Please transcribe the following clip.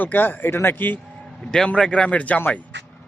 এটা নাকি ডেমরা গ্রামের জামাই।